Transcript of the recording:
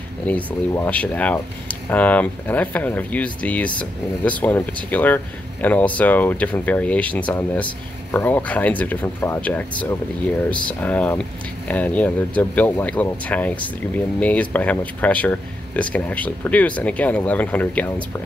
and easily wash it out. And I found I've used these, this one in particular, and also different variations on this for all kinds of different projects over the years. And they're built like little tanks. You'd be amazed by how much pressure this can actually produce. And again, 1,100 gallons per